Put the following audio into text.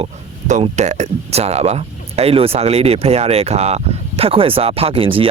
သုံးတက်ကြတာပါ။အဲ့လိုစာကလေးတွေဖတ်ရတဲ့အခါဖက်ခွက်စားဖခင်ကြီး။